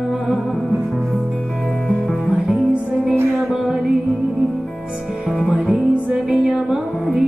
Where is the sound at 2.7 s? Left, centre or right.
Right.